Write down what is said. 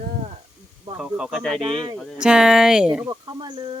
บอก เขาก็ใจดี ใช่ เขาบอกเข้ามาเล